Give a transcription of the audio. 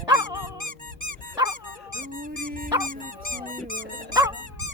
우리 유치원.